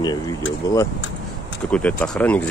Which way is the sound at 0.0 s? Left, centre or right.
Centre.